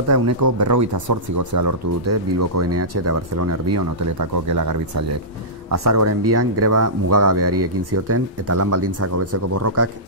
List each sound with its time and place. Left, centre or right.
0.1 s speech: right
1.4 s speech: right
2.6 s speech: right
4.2 s speech: right
5.7 s speech: right